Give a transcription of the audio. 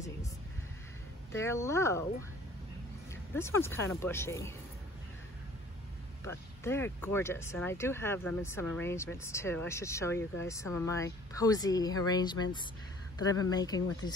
They're low. This one's kind of bushy, but they're gorgeous. And I do have them in some arrangements too. I should show you guys some of my posy arrangements that I've been making with these.